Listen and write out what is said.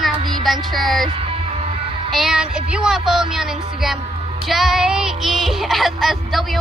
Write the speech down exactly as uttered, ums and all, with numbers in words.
R V Adventures. And if you want to follow me on Instagram, J E S S W.